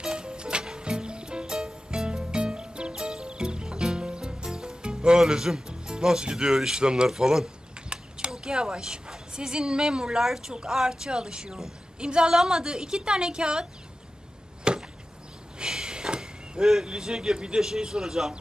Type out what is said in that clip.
Ha Lizim, nasıl gidiyor işlemler falan? Çok yavaş. Sizin memurlar çok ağır çalışıyor. İmzalamadığı iki tane kağıt. Liz yenge, bir de şey soracağım.